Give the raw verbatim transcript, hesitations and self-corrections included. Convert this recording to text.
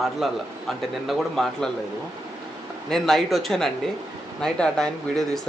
మాట్లాడలే, అంటే నిన్న కూడా మాట్లాడలేదు. నేను నైట్ వచ్చానండి. నైట్ ఆ టైంకి వీడియో తీస్తాను.